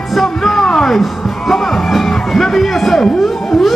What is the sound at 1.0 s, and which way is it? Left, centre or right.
Music, centre.